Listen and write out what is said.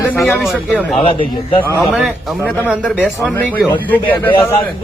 અંદર નહીં આવી શકીએ અમે. આવા દઈએ 10 મિનિટ. અમને તમે અંદર બેસવાનું નહીં કહો. બધું બે.